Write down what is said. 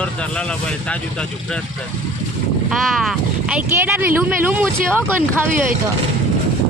જોરદાર લાલાભાઈ, તાજું તાજું, ફ્રેશ ફ્રેશ. હા, આ કેળાની લૂમે લૂમું છે હો, કોઈને ખાવી હોય તો.